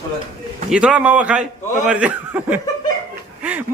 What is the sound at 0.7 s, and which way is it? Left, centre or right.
A man's voice, centre.